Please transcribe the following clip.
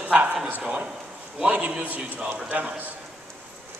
Platform is going, we want to give you a few developer demos.